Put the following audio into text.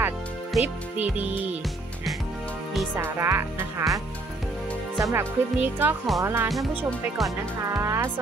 ดคลิปดีๆ มีสาระนะคะ สำหรับคลิปนี้ก็ขอลาท่านผู้ชมไปก่อนนะคะ